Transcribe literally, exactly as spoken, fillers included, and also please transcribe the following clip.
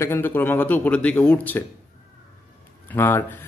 কিন্তু ক্রমাগত উপরের দিকে উঠছে। আর